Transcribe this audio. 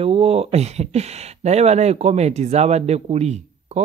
Wo naye banaye comment zabadde kuli.